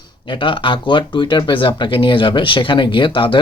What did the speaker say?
এটা আকুয়ার টুইটার পেজে আপনাকে নিয়ে যাবে। সেখানে গিয়ে তাদের